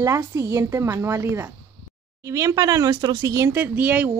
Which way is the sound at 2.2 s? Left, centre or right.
Right.